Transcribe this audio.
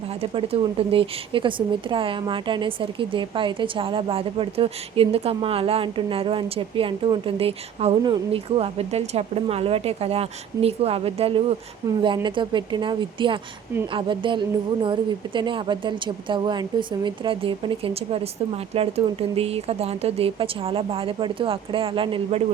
బాధపడుతూ ఉంటుంది. ఇక సుమిత్ర ఆ మాట అనేసరికి దీప అయితే చాలా బాధపడుతూ ఎందుకమ్మా అలా అంటున్నారు అని చెప్పి అంటూ ఉంటుంది. అవును, నీకు అబద్ధాలు చెప్పడం అలవాటే కదా, నీకు అబద్ధాలు వెన్నతో పెట్టిన విద్య, అబద్ధాలు నువ్వు నోరు విప్పితేనే అబద్ధాలు చెబుతావు అంటూ సుమిత్ర దీపని కించపరుస్తూ మాట్లాడుతూ ఉంటుంది. ఇక దాంతో దీప చాలా బాధపడుతూ అక్కడే అలా నిలబడి.